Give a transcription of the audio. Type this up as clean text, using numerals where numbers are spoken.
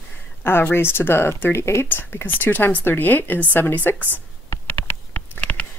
Raised to the 38, because 2 times 38 is 76.